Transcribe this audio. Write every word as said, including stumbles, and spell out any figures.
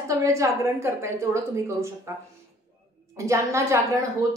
वेळ जागरण करता येईल तेवढं तुम्ही करू शकता. ज्यांना जागरण होत.